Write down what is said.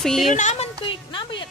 Pero naaman ko, naaman.